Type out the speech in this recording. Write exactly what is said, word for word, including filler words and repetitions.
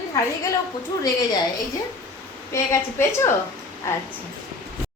হারিয়ে গেলেও প্রচুর রেগে যায়। এই যে পেয়ে গেছে, পেয়েছো? আচ্ছা।